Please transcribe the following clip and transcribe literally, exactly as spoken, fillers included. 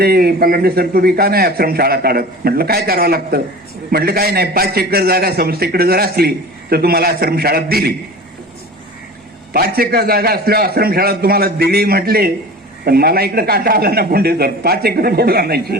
Palande sir, तुम्ही का नाही आश्रमशाळा काढत? म्हटलं, काय करावं लागतं? म्हटलं, काय नाही, पाच एकर जागा संस्थेकडे जर असली तर तुम्हाला आश्रमशाळा दिली. पाच एकर जागा असल्यावर आश्रमशाळा तुम्हाला दिली म्हटले, पण मला इकडे काटा आला ना पुंडे सर, पाच एकर कुठून आणायची?